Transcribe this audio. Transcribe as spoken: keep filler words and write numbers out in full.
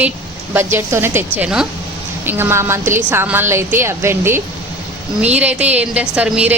బడ్జెట్తోనే తెచ్చాను. ఇంకా మా మంత్లీ సామాన్లు అయితే అవ్వండి. మీరైతే ఏం తెస్తారు? మీరే.